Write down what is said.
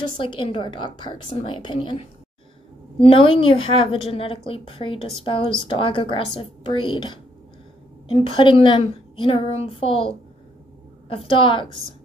Just like indoor dog parks, in my opinion. Knowing you have a genetically predisposed dog aggressive breed and putting them in a room full of dogs.